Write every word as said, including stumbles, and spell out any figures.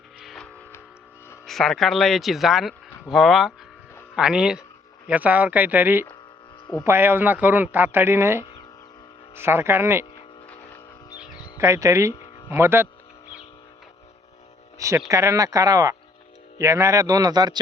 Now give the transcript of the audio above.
सरकारला याची जाण व्हावा आणि याच्यावर काहीतरी उपाययोजना करून तातडीने सरकारने काहीतरी मदत शेतकऱ्यांना करावा. येणाऱ्या दोन हजार.